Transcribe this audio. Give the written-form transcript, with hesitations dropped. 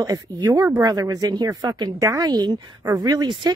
If your brother was in here fucking dying or really sick.